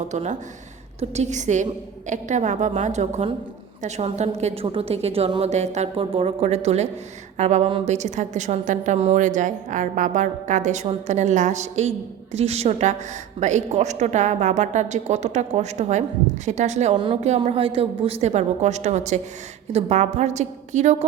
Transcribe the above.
মতো না। তো ঠিক সেম একটা বাবা মা যখন তার সন্তানকে ছোটো থেকে জন্ম দেয়, তারপর বড় করে তোলে, আর বাবা মা বেঁচে থাকতে সন্তানটা মরে যায়, আর বাবার কাঁধে সন্তানের লাশ, এই দৃশ্যটা বা এই কষ্টটা, বাবাটার যে কতটা কষ্ট হয় সেটা আসলে অন্য কেউ আমরা হয়তো বুঝতে পারবো কষ্ট হচ্ছে, কিন্তু বাবার যে কীরকম।